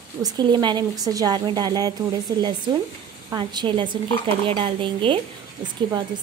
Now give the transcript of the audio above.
उसके लिए मैंने मिक्सर जार में डाला है थोड़े से लहसुन, 5-6 लहसुन की कलियाँ डाल देंगे। उसके बाद।